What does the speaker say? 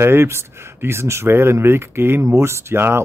Selbst diesen schweren Weg gehen musst, ja.